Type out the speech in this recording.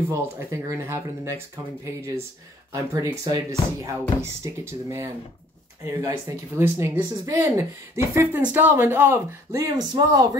Revolt, I think, are going to happen in the next coming pages. I'm pretty excited to see how we stick it to the man. Anyway, guys, thank you for listening. This has been the fifth installment of Liam Small.